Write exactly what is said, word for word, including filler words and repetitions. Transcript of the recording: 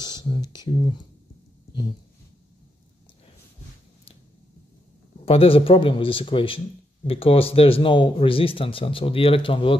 Q E. But there's a problem with this equation, because there's no resistance, and so the electron will